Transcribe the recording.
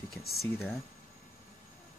You can see that.